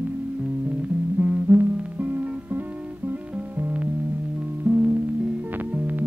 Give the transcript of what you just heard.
(no speech)